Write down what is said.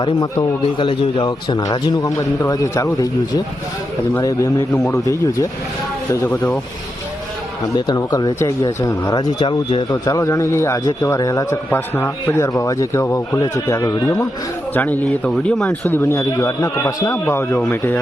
લારીમાં તો ગઈકાલે જેવી જ આવક છે અને હરાજીનું કામકાજ મિત્રો આજે ચાલુ થઈ ગયું છે. આજે મારે 2 મિનિટનું મોડું થઈ ગયું છે. જોઈ શકો છો, આ બે ત્રણ વકલ વેચાઈ ગયા છે, હરાજી ચાલુ છે. તો ચાલો જાણી લઈએ આજે કેવા રહેલા છે કપાસના બજાર ભાવ, આજે કેવા ભાવ ખુલે છે તે આગળ વિડીયોમાં જાણી લઈએ. તો વિડીયોમાં એન્ડ સુધી બન્યા રહીજો આજના કપાસના ભાવ જોવા માટે.